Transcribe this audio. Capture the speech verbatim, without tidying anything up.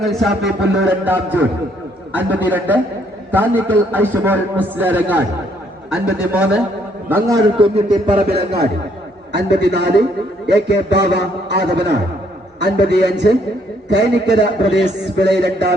ഷാഫി പുല്ലൂർ രണ്ടാം ജോഡി. അൻപത്തിരണ്ട് താന്നിക്കൽ ഐഷമോൾ മുസ്ലിയാരങ്ങാടി. അൻപത്തിമൂന്ന് മങ്ങാട് കുഞ്ഞുട്ടി പറമ്പിലങ്ങാടി. അൻപത്തിനാല് എ കെ ബാവ ആദവനാട്. അൻപത്തിയഞ്ച് കൈനിക്കര പ്രദേശ് വിളை രണ്ടാം.